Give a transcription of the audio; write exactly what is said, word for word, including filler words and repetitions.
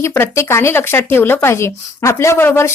ही प्रत्येकाने लक्षात ठेवलं पाहिजे. आपल्याबरोबर.